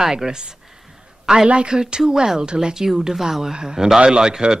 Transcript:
Tigress. I like her too well to let you devour her. And I like her